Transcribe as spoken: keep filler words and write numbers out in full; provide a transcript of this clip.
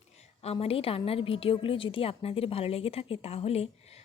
আমার এই রান্নার ভিডিওগুলো যদি আপনাদের ভালো লেগে থাকে তাহলে।